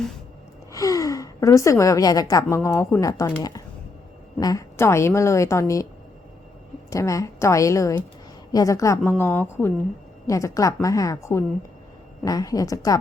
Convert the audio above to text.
รู้สึกเหมือนแบบอยากจะกลับมาง้อคุณอะตอนเนี้ย นะจ่อยมาเลยตอนนี้ ใช่ไหมจ่อยเลย อยากจะกลับมาง้อคุณ อยากจะกลับมาหาคุณ นะอยากจะกลับ